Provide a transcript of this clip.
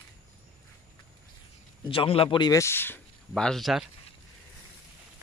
জংলা পরিবেশ, বাঁশঝাড়।